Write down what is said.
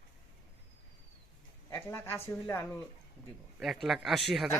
1,80,000 হলে আমি দিব। 1,80,000।